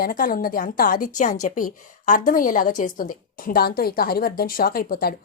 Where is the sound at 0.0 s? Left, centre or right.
Left.